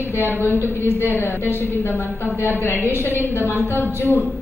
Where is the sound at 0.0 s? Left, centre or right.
Left.